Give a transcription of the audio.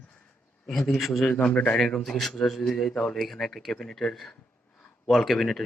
এখান থেকে সোজা যদি আমরা ডাইনিং রুম থেকে সোজা যদি যাই, তাহলে এখানে একটা ক্যাবিনেটের, ওয়াল ক্যাবিনেটের।